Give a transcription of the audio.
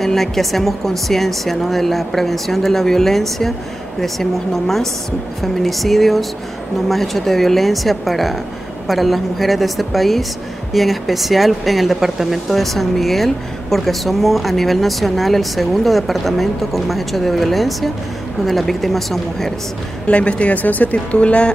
En la que hacemos conciencia, ¿no?, de la prevención de la violencia, decimos no más feminicidios, no más hechos de violencia para las mujeres de este país y en especial en el departamento de San Miguel, porque somos a nivel nacional el segundo departamento con más hechos de violencia, donde las víctimas son mujeres. La investigación se titula